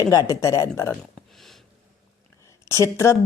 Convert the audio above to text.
കാട്ടിത്തരാൻ പറഞ്ഞു.